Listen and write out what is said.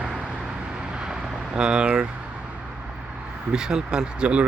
আর বিশাল পানি জল।